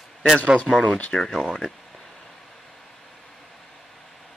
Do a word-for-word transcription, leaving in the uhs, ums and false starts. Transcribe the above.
It has both mono and stereo on it.